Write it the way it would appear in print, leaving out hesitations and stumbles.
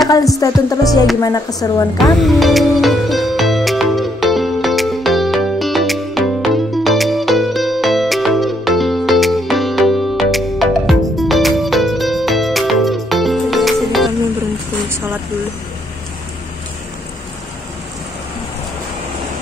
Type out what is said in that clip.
Kalian stay tune terus ya gimana keseruan kami. Sini kami berhenti sholat dulu.